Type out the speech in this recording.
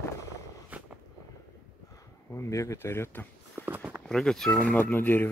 Он бегает, орет там. Прыгает все вон на одно дерево.